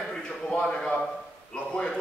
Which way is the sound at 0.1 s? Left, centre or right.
Centre.